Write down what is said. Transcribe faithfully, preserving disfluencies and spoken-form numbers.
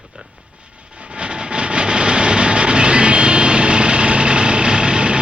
పోతాడు.